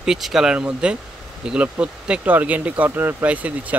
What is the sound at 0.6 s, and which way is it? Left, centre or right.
A man's voice, centre.